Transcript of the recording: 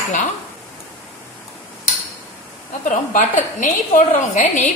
அப்புறம் பட்டர், நெய் போடுறவங்க நெய்.